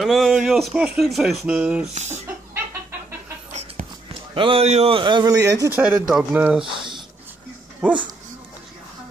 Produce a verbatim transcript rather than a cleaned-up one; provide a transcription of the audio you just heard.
Hello, your squashed in faceness. Hello, your overly agitated dogness. Woof.